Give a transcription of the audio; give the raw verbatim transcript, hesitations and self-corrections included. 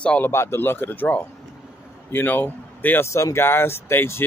It's all about the luck of the draw. You know, there are some guys, they just